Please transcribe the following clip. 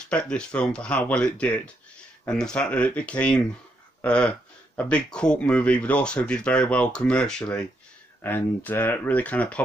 Respect this film for how well it did, and the fact that it became a big cult movie, but also did very well commercially, and really kind of